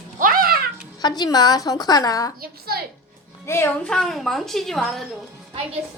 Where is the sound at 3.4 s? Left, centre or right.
Left.